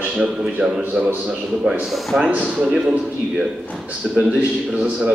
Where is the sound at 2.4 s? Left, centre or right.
Centre.